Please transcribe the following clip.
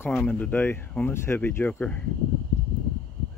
Climbing today on this heavy joker.